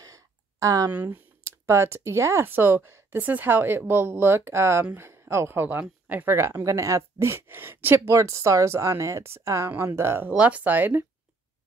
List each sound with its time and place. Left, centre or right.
0.0 s a sound: right
0.9 s speech: right
8.1 s speech: right
9.7 s speech: right
10.3 s speech: centre